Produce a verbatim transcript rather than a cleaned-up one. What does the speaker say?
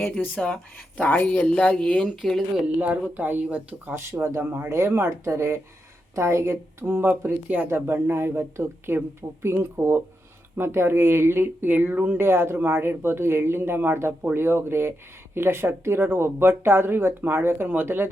ದಿವಸ ತಾಯಿ ಎಲ್ಲ ಏನು ಕೇಳಿದ್ರು ಎಲ್ಲರಿಗೂ ತಾಯಿ ಇವತ್ತು ಆಶೀರ್ವಾದ ಮಾಡೇ ಮಾಡ್ತಾರೆ. ತಾಯಿಗೆ ತುಂಬ ಪ್ರೀತಿಯಾದ ಬಣ್ಣ ಇವತ್ತು ಕೆಂಪು, ಪಿಂಕು. ಮತ್ತು ಅವ್ರಿಗೆ ಎಳ್ಳಿ ಎಳ್ಳುಂಡೆ ಆದರೂ ಮಾಡಿಡ್ಬೋದು, ಎಳ್ಳಿಂದ ಮಾಡಿದ ಪುಳಿಯೋಗರೆ, ಇಲ್ಲ ಶಕ್ತಿ ಇರೋರು ಒಬ್ಬಟ್ಟಾದರೂ ಇವತ್ತು ಮಾಡ್ಬೇಕಾದ್ರೆ ಮೊದಲೇ.